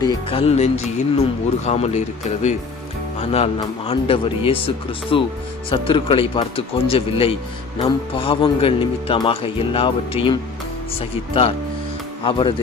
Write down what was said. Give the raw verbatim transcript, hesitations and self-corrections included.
கல் நெஞ்சு இன்னும் உருகாமல் இருக்கிறது. ஆனால் நம் ஆண்டவர் இயேசு கிறிஸ்து சத்துருக்களை பார்த்து கொஞ்சவில்லை. நம் பாவங்கள் நிமித்தமாக எல்லாவற்றையும் சகித்தார். அவரது.